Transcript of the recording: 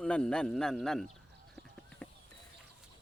นั่นนั่นนั่นนั่น